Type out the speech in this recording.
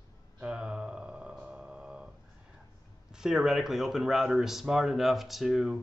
Theoretically, OpenRouter is smart enough to